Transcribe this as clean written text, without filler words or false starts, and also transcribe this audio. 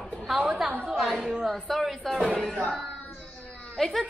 好，我挡住阿 U 了，sorry sorry。哎，这。